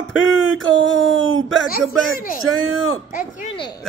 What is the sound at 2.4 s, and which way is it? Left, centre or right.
Speech, left.